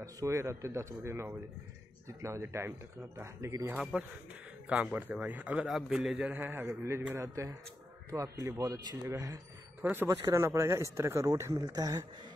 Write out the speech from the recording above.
सोए रहते 10 बजे 9 बजे, जितना बजे टाइम तक रहता है, लेकिन यहाँ पर काम करते हैं भाई। अगर आप विलेजर हैं, अगर विलेज में रहते हैं तो आपके लिए बहुत अच्छी जगह है। थोड़ा सा बच कर रहना पड़ेगा। इस तरह का रोड मिलता है।